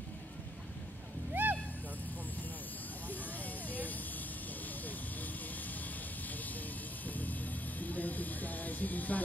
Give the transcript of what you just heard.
Got a performance tonight. You can try.